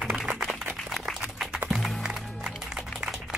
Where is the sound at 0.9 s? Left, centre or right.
Centre.